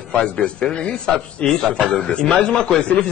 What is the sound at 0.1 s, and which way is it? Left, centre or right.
Speech, left.